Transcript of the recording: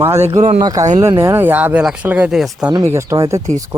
మా దగ్గర ఉన్న కాయిన్లు నేను 50 లక్షలకైతే ఇస్తాను, మీకు ఇష్టమైతే తీసుకో.